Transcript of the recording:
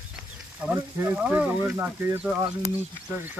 अपने खेत से गोबर नाके ये तो आदमी।